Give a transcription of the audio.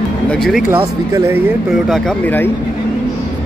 Luxury class vehicle है ये Toyota का मिराई।